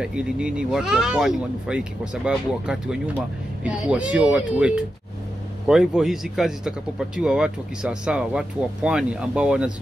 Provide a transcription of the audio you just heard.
Ili nini watu wa pwani wanufaike, kwa sababu wakati wa nyuma ilikuwa sio watu wetu. Kwa hivyo hizi kazi zitakapopatiwa watu wa kisawasawa, watu wa pwani ambao.